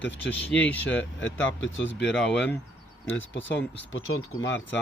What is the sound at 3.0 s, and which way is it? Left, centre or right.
Speech, left.